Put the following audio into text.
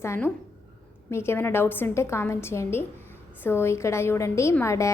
మీకు ఏమైనా డౌట్స్ ఉంటే కామెంట్ చేయండి. సో ఇక్కడ చూడండి, మా.